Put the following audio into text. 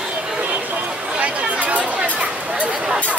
来个鸡肉。